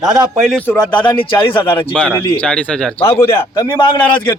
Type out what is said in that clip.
दादा, पहिली सुरुवात दादांनी 40,000ची केलेली आहे. 40,000. मागू द्या, कमी मागणारच घेतो.